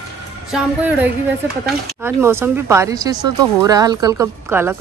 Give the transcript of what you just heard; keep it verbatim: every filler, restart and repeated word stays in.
शाम को ही उड़ेगी वैसे पतंग। आज मौसम भी बारिश से तो हो रहा है, हल्का हल्का काला।